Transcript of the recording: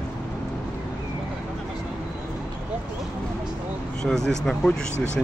Сейчас здесь находишься, если